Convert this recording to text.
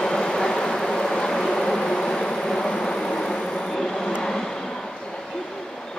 (no speech)